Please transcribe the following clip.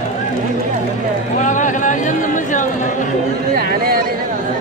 कडा कडा खेलाडी छन्। हाने हाने।